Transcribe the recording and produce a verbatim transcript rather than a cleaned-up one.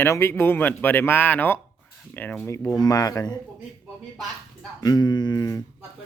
น้องบิ๊กบูมบ่ได้มาเนาะแม่น้องบิ๊กบูมมากัน บ่มีบ่มีบัตรพี่น้อง อืม บัตรเพิ่น.